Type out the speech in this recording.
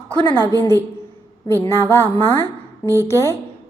నవ్వింది. విన్నావా అమ్మా, నీకే.